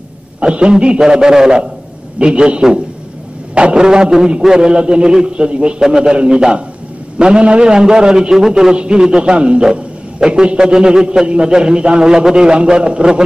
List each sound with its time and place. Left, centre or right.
0.4 s a man's voice: centre